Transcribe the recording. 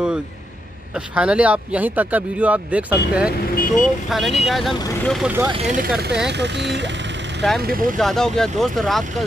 Finally आप यहीं तक का वीडियो आप देख सकते हैं। तो फाइनली गाइस हम वीडियो को the end करते हैं क्योंकि टाइम भी बहुत ज़्यादा हो गया दोस्त, रात का।